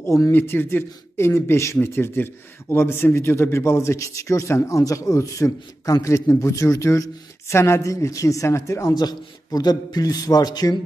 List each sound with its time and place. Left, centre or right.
0.0 s speech: left
0.3 s a man's voice: left
8.9 s a man's voice: left